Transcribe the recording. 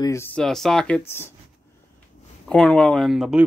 These sockets, Cornwell and the Blue.